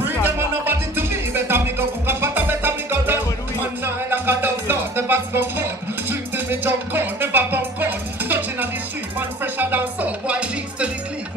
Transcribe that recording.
Read them and nobody to me. Better me go cook a pot, better me go down. Man, I like a dog, dog, never smoke out. Drink till me jump out, never pump out. Touching on the street, man fresher than soap. White cheeks to the clique.